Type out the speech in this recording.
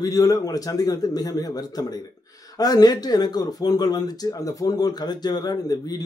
வீடியோவில் உங்களை சந்திக்கிறது மிக மிக வருத்தம் அடைகிறேன். அதாவது நேற்று எனக்கு ஒரு ஃபோன் கால் வந்துச்சு. அந்த ஃபோன் கால் கதைச்சவர் தான் இந்த வீடியோ.